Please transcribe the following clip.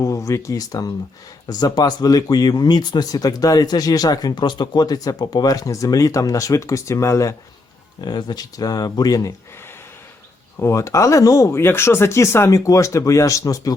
В якийсь там запас великої міцності і так далі. Це ж їжак, він просто котиться по поверхні землі, там на швидкості меле значить, бур'яни. От. Але, ну, якщо за ті самі кошти, бо я ж, ну, спілкуюся.